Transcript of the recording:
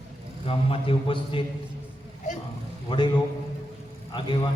ગામમાંથી ઉપસ્થિત વડીલો, આગેવાનો.